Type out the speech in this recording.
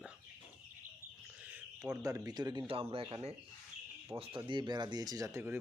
পর্দার ভিতরে কিন্তু আমরা এখানে বস্তা দিয়ে বেড়া দিয়েছি, যাতে করে।